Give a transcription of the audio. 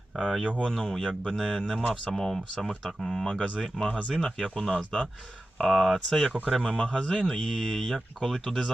Його, ну, якби нема в самих так магазинах, як у нас. Да? А це як окремий магазин, і як коли туди.